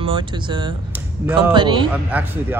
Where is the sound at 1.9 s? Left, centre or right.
Centre.